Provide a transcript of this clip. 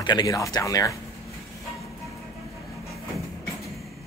Gonna get off down there.